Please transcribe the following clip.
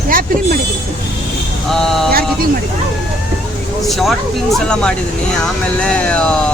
ಯಾವ ಫಿಲಿಮ್ ಮಾಡಿದ್ರಿ ಸರ್? ಯಾರ ಜೊತೆಗೆ ಮಾಡಿದ್ರಿ? ಶಾರ್ಟ್ ಫಿಲ್ಮ್ಸ್ ಎಲ್ಲ ಮಾಡಿದ್ದೀನಿ. ಆಮೇಲೆ.